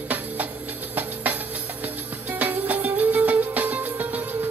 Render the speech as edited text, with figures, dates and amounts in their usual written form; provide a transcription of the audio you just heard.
(no speech)